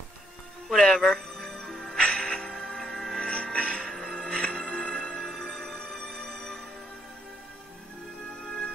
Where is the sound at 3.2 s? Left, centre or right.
Left.